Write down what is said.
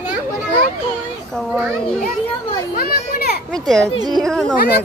かわいい。ママこれ。見て、自由の女。